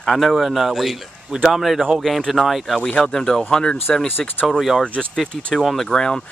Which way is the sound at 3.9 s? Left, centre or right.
Left.